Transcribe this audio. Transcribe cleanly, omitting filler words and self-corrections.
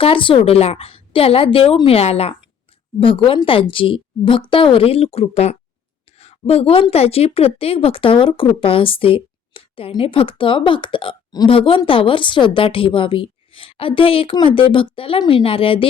सोडला, त्याला देव मिळाला. भगवंतांची भक्तावरील कृपा. भगवंताची प्रत्येक भक्तावर कृपा असते. त्याने फक्त भगवंतावर श्रद्धा ठेवावी. अध्याय 1 मध्ये भक्ताला मिळणाऱ्या.